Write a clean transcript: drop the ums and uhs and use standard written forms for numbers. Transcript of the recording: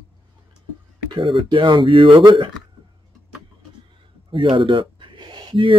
Kind of a down view of it. We got it up here.